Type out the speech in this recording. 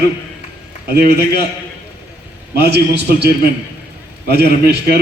అదేవిధంగా మాజీ municipal chairman రాజా రమేష్ గారు.